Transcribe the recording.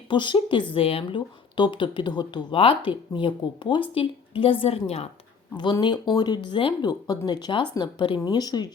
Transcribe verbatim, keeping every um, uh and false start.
Підпушити землю, тобто підготувати м'яку постіль для зернят. Вони орють землю, одночасно перемішуючи.